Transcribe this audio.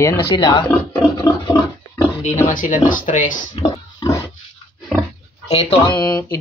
Ayan na sila. Hindi naman sila na-stress. Ito ang